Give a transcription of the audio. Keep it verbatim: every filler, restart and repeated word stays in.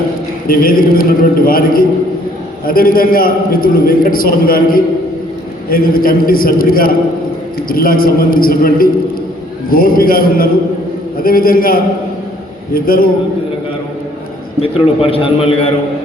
ఈ వేదిక మీద ఉన్నటువంటి వారికి, అదేవిధంగా మిత్రులు వెంకటస్వామి గారికి, ఏదైతే కమిటీ సభ్యుడిగా జిల్లాకు సంబంధించినటువంటి గోపి గారు ఉన్నారు. అదేవిధంగా ఇద్దరు గారు, మిత్రులు పరిష హనుమల్లి గారు.